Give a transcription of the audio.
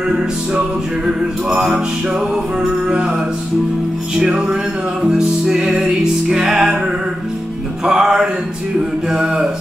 Soldiers watch over us. The children of the city scatter and depart into dust.